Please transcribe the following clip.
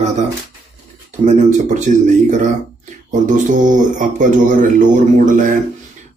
रहा था, तो मैंने उनसे परचेज नहीं करा। और दोस्तों आपका जो अगर लोअर मॉडल है।